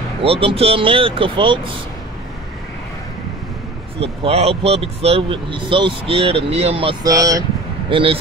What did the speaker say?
Welcome to America, folks. This is a proud public servant. He's so scared of me and my son in his